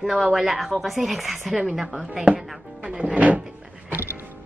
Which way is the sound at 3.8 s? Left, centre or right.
Right.